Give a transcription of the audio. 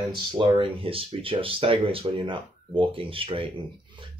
And slurring his speech. You know, staggering is when you're not walking straight and